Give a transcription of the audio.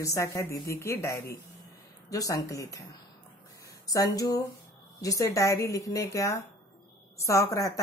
शीर्षक है दीदी की डायरी, जो संकलित है। संजू, जिसे डायरी लिखने का शौक रहता।